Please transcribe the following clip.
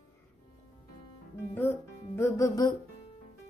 B, B, B, B.